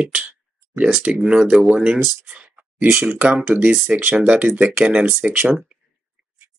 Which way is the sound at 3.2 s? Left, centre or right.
Right.